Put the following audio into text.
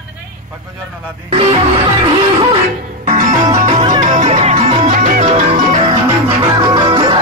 पक्को जोर ना ला दी।